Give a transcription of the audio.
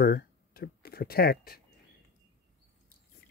To protect.